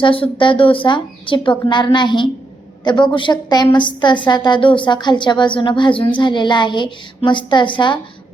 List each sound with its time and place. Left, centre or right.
0.0 s a woman's voice: left